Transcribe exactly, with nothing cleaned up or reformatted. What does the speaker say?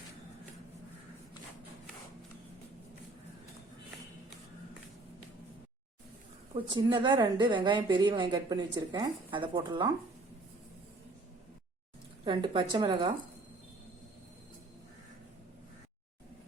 இப்போ சின்னதாக ரெண்டு வெங்காயம், பெரிய வெங்காயம் கட் பண்ணி வச்சுருக்கேன், அதை போட்டுடலாம். ரெண்டு பச்சை மிளகாய்.